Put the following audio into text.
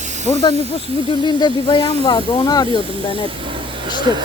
Burada nüfus müdürlüğünde bir bayan vardı. Onu arıyordum ben hep. İşte.